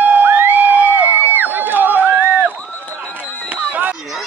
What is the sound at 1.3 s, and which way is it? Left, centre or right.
Run, right.